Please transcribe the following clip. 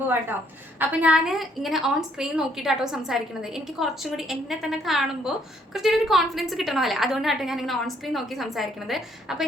പോവാട്ടോ. അപ്പോൾ ഞാൻ ഇങ്ങനെ ഓൺ സ്ക്രീൻ നോക്കിയിട്ടാട്ടോ സംസാരിക്കുന്നത്. എനിക്ക് കുറച്ചും കൂടി എന്നെ തന്നെ കാണുമ്പോൾ കുറച്ചുകൂടി ഒരു കോൺഫിഡൻസ് കിട്ടണമല്ലേ, അതുകൊണ്ടാട്ടോ ഞാനിങ്ങനെ ഓൺ സ്ക്രീൻ നോക്കി സംസാരിക്കുന്നത്. അപ്പോൾ.